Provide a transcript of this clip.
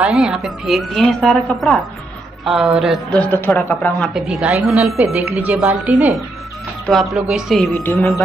आए हैं यहाँ पे फेंक दिए हैं सारा कपड़ा। और दोस्तों थोड़ा कपड़ा वहाँ पे भिगाई हूँ नल पे, देख लीजिए बाल्टी में। तो आप लोग ऐसे ही वीडियो में।